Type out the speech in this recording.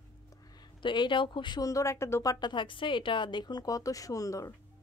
তো এইটাও খুব সুন্দর একটা দোপাট্টা থাকছে, এটা দেখুন কত সুন্দর।